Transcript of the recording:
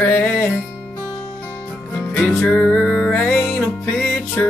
A picture ain't a picture.